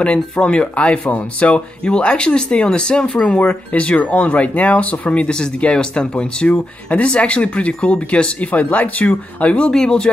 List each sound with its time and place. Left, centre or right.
0.0 s speech: left
9.7 s speech: centre